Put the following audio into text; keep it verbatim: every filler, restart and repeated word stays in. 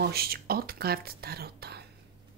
Od kart Tarota.